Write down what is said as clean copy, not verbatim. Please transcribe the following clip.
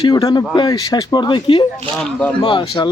উঠানো প্রায় শেষ পর্যায়ে কি মাশাআল্লাহ।